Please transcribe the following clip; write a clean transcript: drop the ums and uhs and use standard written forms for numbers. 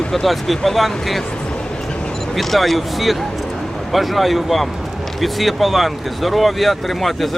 Кодацької паланки. Вітаю всіх, бажаю вам від цієї паланки здоров'я, тримати.